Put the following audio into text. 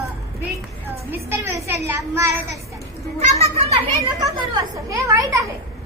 Mister विल्सनला मारत असतात. थांबा थांबा, हे नका करू असं, हे वाईट आहे.